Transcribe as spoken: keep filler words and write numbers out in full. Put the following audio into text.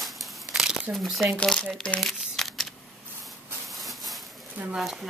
Some Senko type baits. And then last but